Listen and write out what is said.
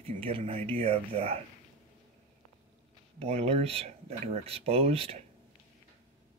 You can get an idea of the boilers that are exposed.